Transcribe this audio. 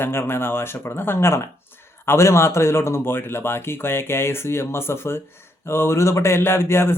സംഘടന എന്ന് അവകാശപ്പെടുന്ന സംഘടന, അവർ മാത്രം ഇതിലോട്ടൊന്നും പോയിട്ടില്ല. ബാക്കി KSU, MSF, ഒരുവിധപ്പെട്ട എല്ലാ വിദ്യാർത്ഥി